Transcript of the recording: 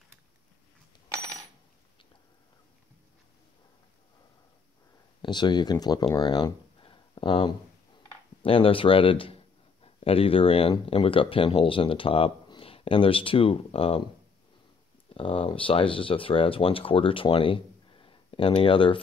And so you can flip them around. And they're threaded at either end, and we've got pinholes in the top. And there's two sizes of threads. One's 1/4-20 and the other